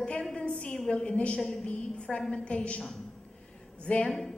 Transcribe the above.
Tendency will initially be fragmentation. Then,